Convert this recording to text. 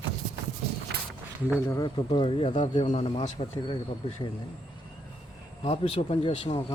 2020 ఫిబ్రవరి యథార్థ జీవనం అనే మాసపత్రికలో ఇది పబ్లిష్ అయింది. ఆఫీసులో పనిచేస్తున్న ఒక